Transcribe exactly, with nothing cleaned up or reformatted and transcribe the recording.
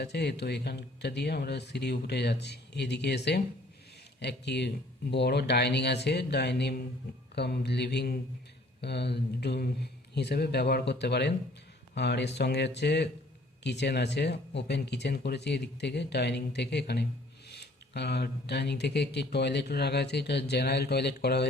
আছে। তো এখানটা দিয়ে আমরা সিঁড়ি উঠে যাচ্ছি। এদিকে এসে একটি বড় ডাইনিং আছে, ডাইনিং কাম লিভিং রুম হিসেবে ব্যবহার করতে পারেন। আর এর সঙ্গে হচ্ছে কিচেন আছে, ওপেন কিচেন করেছি এদিক থেকে, ডাইনিং থেকে এখানে। আর ডাইনিং থেকে একটি টয়লেটও রাখা আছে, এটা জেনারেল টয়লেট করা হয়েছে।